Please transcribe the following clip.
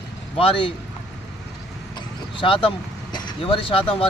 వారి శాతం ఎవరి శాతం వారి.